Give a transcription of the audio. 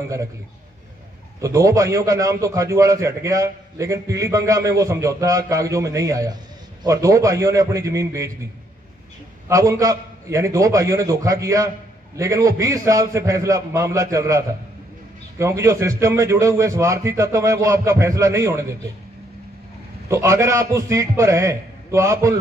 रख ली। तो दो भाइयों का नाम तो खाजूवाला से हट गया, लेकिन पीलीबंगा में वो समझौता कागजों में नहीं आया और दो भाइयों ने अपनी जमीन बेच दी। अब उनका यानी दो भाइयों ने धोखा किया, लेकिन वो 20 साल से फैसला मामला चल रहा था, क्योंकि जो सिस्टम में जुड़े हुए स्वार्थी तत्व हैं वो आपका फैसला नहीं होने देते। तो अगर आप उस सीट पर हैं तो आप उन